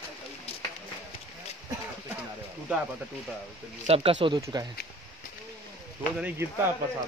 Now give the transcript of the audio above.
टूटा है पता, टूटा है। सबका शोध हो चुका है। रोज नहीं गिरता है प्रसाद।